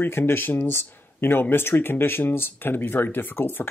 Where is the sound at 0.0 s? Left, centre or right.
Left.